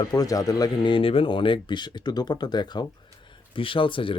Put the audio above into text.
তারপরে যাদের লাগে নিয়ে নেবেন। অনেক একটু দোপাট্টা দেখাও, বিশাল সাইজের।